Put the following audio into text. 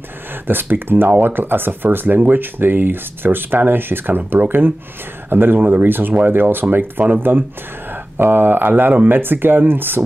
that speak Nahuatl as a first language. Their Spanish is kind of broken, and that is one of the reasons why they also make fun of them. A lot of Mexicans.